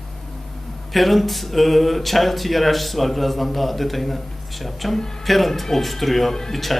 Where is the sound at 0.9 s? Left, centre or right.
Centre.